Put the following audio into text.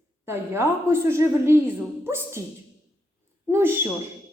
Та якось уже влізу, пустіть. Ну що ж,